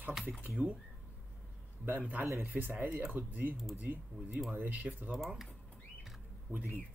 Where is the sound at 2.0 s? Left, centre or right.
Right.